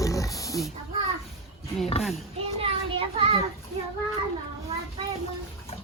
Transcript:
นี่ แม่พันธุ์ พี่น้องเดี๋ยวพ่อน้องมาไปมึง